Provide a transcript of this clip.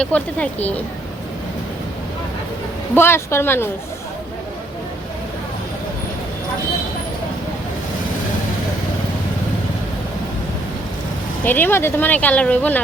করতে থাকি, বয়স্কর মানুষ। এর মধ্যে তো মানে কালার রইব না।